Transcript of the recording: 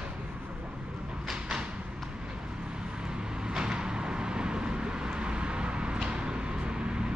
(no speech)